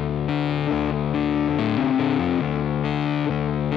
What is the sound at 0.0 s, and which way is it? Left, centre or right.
Music, centre.